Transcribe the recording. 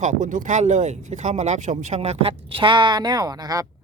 ขอบคุณทุกท่านเลยที่เข้ามารับชมช่องนักพัฒ Channel นะครับ